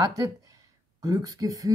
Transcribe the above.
Glücksgefühl.